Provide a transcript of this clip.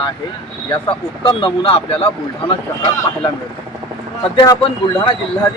आहे, याचा उत्तम नमुना आपल्याला बुलढाणा शहरात पाहायला मिळतो. सध्या आपण बुलढाणा जिल्हा.